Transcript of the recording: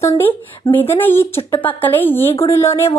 మిథున ఈ చుట్టుపక్కలే ఈ గుడిలోనే.